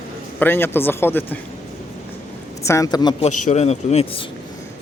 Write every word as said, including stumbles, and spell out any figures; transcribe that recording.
Прийнято заходити в центр на площу ринок, розумієте?